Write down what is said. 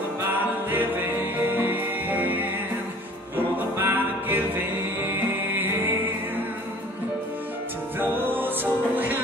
About living, all about giving to those who.